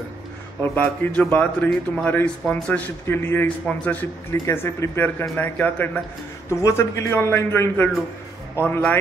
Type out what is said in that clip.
और बाकी जो बात रही तुम्हारे स्पॉन्सरशिप के लिए कैसे प्रिपेयर करना है, क्या करना है, तो वो सब के लिए ऑनलाइन ज्वाइन कर लो। ऑनलाइन।